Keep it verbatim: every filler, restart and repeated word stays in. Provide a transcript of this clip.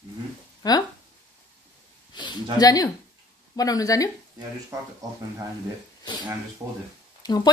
Mm-hmm. हँ? जान्यो? बनाउनु जान्यो? Yeah, I just cut it open hand it and just fold it.